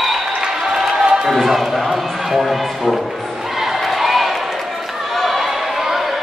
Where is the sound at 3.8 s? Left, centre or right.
Centre.